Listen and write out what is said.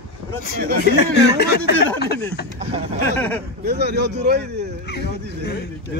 Bêzar ya dûrayî ya dî.